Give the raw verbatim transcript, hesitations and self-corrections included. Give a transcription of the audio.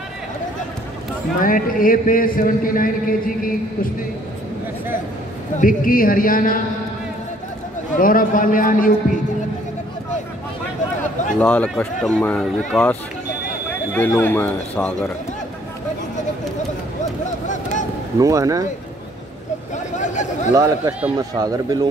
Mat ए पे उन्यासी KG की कुश्ती, विक्की हरियाणा, गौरव बालियान यूपी। लाल कस्टम में विकास, बिलू में सागर। नो है ना, लाल कस्टम में सागर, बिलू।